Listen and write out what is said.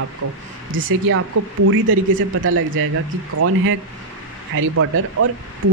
आपको, जिससे कि आपको पूरी तरीके से पता लग जाएगा कि कौन है हैरी पॉटर और।